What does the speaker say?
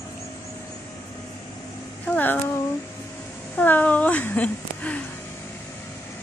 Hello. Hello.